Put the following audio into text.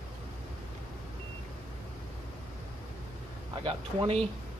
I got 20.